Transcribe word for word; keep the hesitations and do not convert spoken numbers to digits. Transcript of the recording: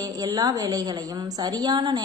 எல்லா வேலைகளையும் சரியான.